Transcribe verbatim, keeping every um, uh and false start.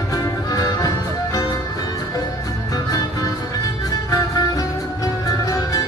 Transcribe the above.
(no speech)